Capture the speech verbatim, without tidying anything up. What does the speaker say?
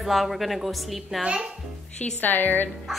Vlog, we're gonna go sleep now. She's tired.